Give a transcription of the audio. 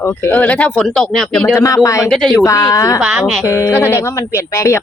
โอเค เออแล้วถ้าฝนตกเนี่ย เดี๋ยวมัน พี่เดินมาดู จะมากไป มันก็จะอยู่ที่สีฟ้าไง โอเค ก็แสดงว่ามันเปลี่ยนแปลง เปียก